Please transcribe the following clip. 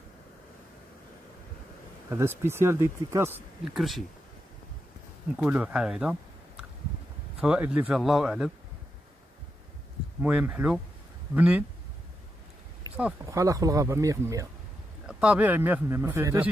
هذا spécial dédicace الكرشي، نكولوه بحال هكذا. الفوائد اللي فيها الله اعلم. المهم حلو بنين صافي. وخلاص في الغابة 100%. طبيعي 100%، ما فيه حتى شي.